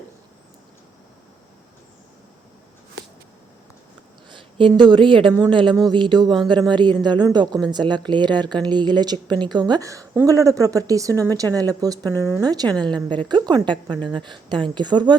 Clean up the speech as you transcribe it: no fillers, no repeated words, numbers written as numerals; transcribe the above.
எந்த ஒரு இடமோ நிலமோ வீடோ வாங்குற மாதிரி இருந்தாலும் டாக்குமெண்ட்ஸ் எல்லாம் கிளியராக இருக்கான்னு லீகலாக செக் பண்ணிக்கோங்க. உங்களோட ப்ராப்பர்ட்டிஸும் நம்ம சேனலில் போஸ்ட் பண்ணணுன்னா சேனல் நம்பருக்கு காண்டாக்ட் பண்ணுங்கள். Thank you for வாட்சிங்.